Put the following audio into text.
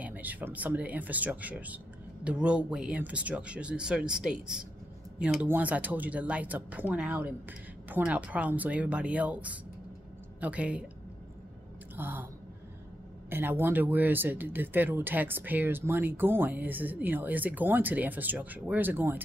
Damage from some of the infrastructures, the roadway infrastructures in certain states. You know, the ones I told you that like to point out and point out problems with everybody else. Okay. And I wonder, where is the federal taxpayers' money going? Is it, you know, is it going to the infrastructure? Where is it going?